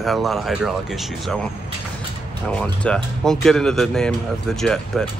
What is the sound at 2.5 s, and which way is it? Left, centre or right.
Speech, centre.